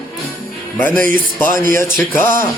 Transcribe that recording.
Мене Іспанія чека.